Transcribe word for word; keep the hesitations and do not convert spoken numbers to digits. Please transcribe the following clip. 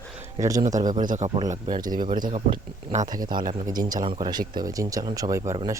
এটার জন্য তার ব্যবহৃত কাপড় লাগবে। আর যদি ব্যবহৃত কাপড় না থাকে তাহলে আপনাকে জিন চালান করা শিখতে হবে। জিন চালান সবাই পারবে না।